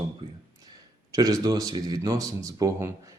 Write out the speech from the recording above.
Через досвід відносин з Богом.